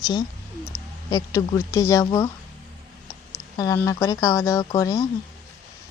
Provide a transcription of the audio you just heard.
একটু ঘুরতে যাব, রান্না করে খাওয়া দাওয়া করে।